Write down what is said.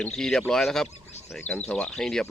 เป็นที่เรียบร้อยแล้วครับ ใส่กันสวะให้เรียบ